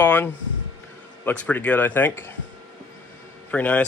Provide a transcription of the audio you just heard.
On. Looks pretty good, I think. Pretty nice.